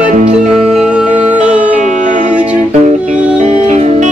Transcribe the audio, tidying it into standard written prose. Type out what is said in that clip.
Battu jungku.